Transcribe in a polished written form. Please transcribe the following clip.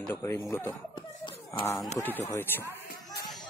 করে মূলত গঠিত হয়েছে।